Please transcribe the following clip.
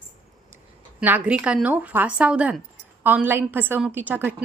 नागरिकांनो, व्हा सावधान! ऑनलाईन फसवणुकीच्या घटना.